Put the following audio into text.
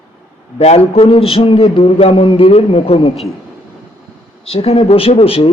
ব্যালকনির সঙ্গে দুর্গা মন্দিরের মুখোমুখি। সেখানে বসে বসেই।